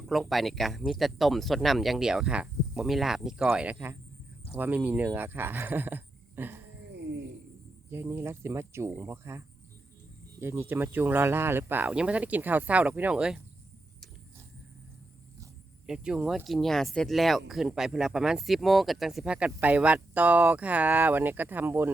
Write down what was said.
ลงไปนี่กะมีแต่ต้มซดน้ำอย่างเดียวค่ะบ่มีลาบมีก้อยนะคะ เพราะว่าไม่มีเนื้อค่ะ ยายนี่รักสิมาจูงบ่คะ ยายนี่จะมาจูงลอล่าหรือเปล่า ยังไม่ทันได้กินข้าวเช้าดอกพี่น้องเอ้ย เดี๋ยวจูงว่ากินยาเสร็จแล้วขึ้นไปพลาประมาณ10 โมงก็จังสิพากันไปวัดต่อค่ะ วันนี้ก็ทำบุญ